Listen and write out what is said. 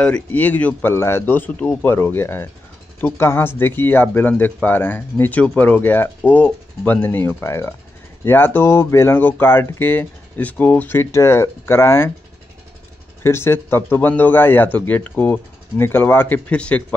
और एक जो पल्ला है दोस्तों तो ऊपर हो गया है। तो कहाँ से देखिए आप बेलन देख पा रहे हैं नीचे ऊपर हो गया है, वो बंद नहीं हो पाएगा। या तो बेलन को काट के इसको फिट कराएं फिर से, तब तो बंद होगा, या तो गेट को निकलवा के फिर से एक।